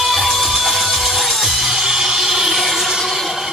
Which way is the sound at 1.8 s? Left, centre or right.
Right.